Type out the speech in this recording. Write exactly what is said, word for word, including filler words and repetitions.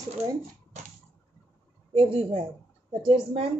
Went everywhere. The tradesman.